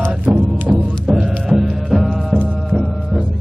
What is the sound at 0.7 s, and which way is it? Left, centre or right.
Music, right.